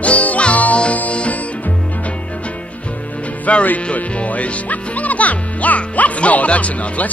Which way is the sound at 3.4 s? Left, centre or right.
Left.